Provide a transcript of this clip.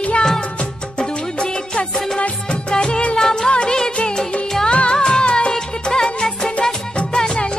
दूजे कसमस करेला मोरे देहिया, एक त नस नस तनल।